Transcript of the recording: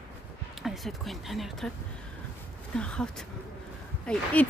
აი ესე თქვენთან ერთად ვნახავთ. აი.